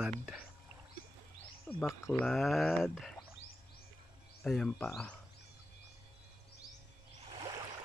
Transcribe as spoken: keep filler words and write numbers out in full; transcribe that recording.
Baklad. Ayan pa.